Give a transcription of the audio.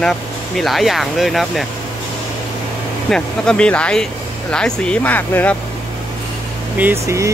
นะครับมีหลายอย่างเลยนะครับเนี่ย แล้วก็มีหลายสีมากเลยครับ มีสี